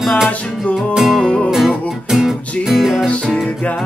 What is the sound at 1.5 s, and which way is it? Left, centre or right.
Music, centre.